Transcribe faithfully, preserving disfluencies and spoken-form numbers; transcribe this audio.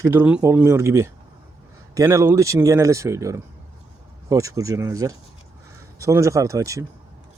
Bir durum olmuyor gibi. Genel olduğu için genele söylüyorum. Koç burcuna özel. Sonuncu kartı açayım.